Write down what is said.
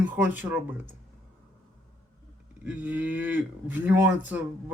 Хоче робити. І в нього це.